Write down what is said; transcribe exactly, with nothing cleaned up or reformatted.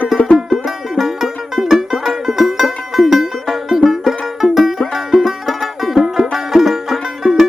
(no speech)